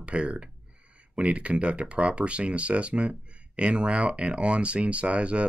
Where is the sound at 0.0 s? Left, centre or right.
Right.